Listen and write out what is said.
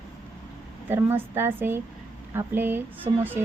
तर मस्त असे आपले समोसे.